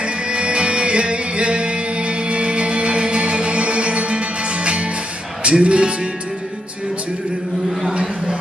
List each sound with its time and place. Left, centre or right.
0.0 s music: right